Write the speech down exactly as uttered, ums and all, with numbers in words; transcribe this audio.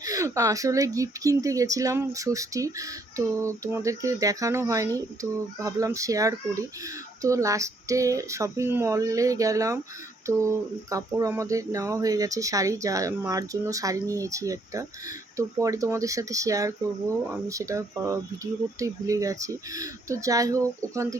আসলে গিফট কিনতে গেছিলাম ষষ্ঠী, তো তোমাদেরকে দেখানো হয়নি, তো ভাবলাম শেয়ার করি। তো লাস্টে শপিং মলে গেলাম, তো কাপড় আমাদের নেওয়া হয়ে গেছে, শাড়ি, যা মার জন্য শাড়ি নিয়েছি একটা, তো পরে তোমাদের সাথে শেয়ার করব, আমি সেটা ভিডিও করতেই ভুলে গেছি। তো যাই হোক, ওখান থেকে।